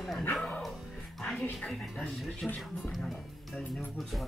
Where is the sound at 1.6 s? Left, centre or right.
Centre.